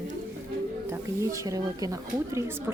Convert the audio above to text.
Так, є черевики на хутрі.